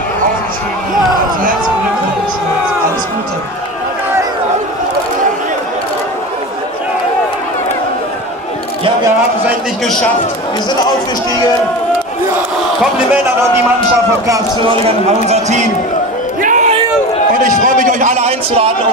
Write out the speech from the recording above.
Aufgestiegen. Also herzlichen Glückwunsch und alles Gute. Ja, wir haben es endlich geschafft. Wir sind aufgestiegen. Kompliment an die Mannschaft von KFC Uerdingen, an unser Team. Und ich freue mich, euch alle einzuladen.